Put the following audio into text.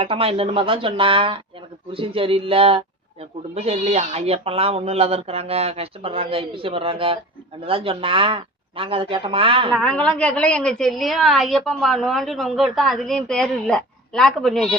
கேட்டமா என்னென்னமா தான் சொன்னா. எனக்கு புருஷன் சரியில்லை, என் குடும்பம் சரியில்லை, என் ஐயப்பெல்லாம் ஒன்றும் இல்லாத இருக்கிறாங்க, கஷ்டப்படுறாங்க, இம்சப்படுறாங்க தான் சொன்னா. நாங்கள் அதை கேட்டோமா? நாங்களும் கேட்கல. எங்கள் செல்லியும் ஐயப்பன் நோண்டி நொங்க எடுத்தோம், அதுலேயும் பேர் இல்லை, லாக்கு பண்ணி வச்சு.